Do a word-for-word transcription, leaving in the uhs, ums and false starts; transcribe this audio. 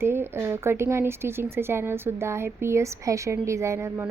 ते कटिंग आणि स्टिचिंगचं चॅनलसुद्धा आहे, P S fashion designer म्हणून.